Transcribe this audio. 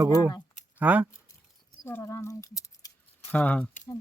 नको. हा. सोरा रान आहे. हा हा.